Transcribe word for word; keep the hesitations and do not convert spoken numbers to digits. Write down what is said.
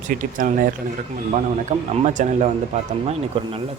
YouTube channel நேயர்கள் அனைவருக்கும் அன்பான வணக்கம். நம்ம சேனலில் வந்து பார்த்தோம்னா இன்றைக்கி ஒரு நல்ல.